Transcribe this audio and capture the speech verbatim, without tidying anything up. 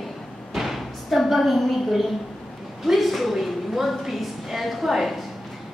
Stop bugging me, Colleen. Please, Colleen, you want peace and quiet.